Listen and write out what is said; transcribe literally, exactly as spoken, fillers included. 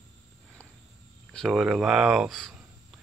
So it allows.